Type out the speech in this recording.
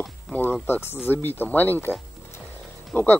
Можно так, забито маленькое. Ну как.